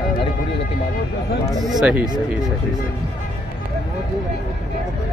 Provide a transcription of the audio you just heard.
सही सही सही सही।